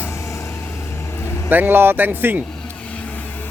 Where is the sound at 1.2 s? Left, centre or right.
Left.